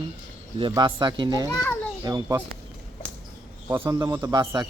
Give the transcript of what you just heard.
যে বাচ্চা কিনে এবং পছন্দ মতো বাচ্চা।